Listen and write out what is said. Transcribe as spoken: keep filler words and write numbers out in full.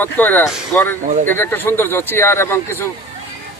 করে ঘরের এটা একটা সৌন্দর্য, চেয়ার এবং কিছু।